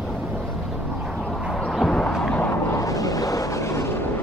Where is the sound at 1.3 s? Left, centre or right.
Centre.